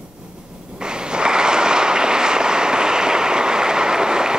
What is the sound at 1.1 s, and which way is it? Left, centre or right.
Vehicle, right.